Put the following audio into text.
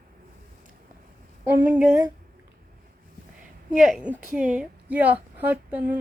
Ona göre ya iki ya haftanın.